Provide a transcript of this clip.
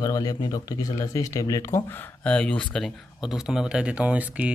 वाले अपनी डॉक्टर की सलाह से इस टैबलेट को यूज़ करें। और दोस्तों मैं बता देता हूँ इसकी।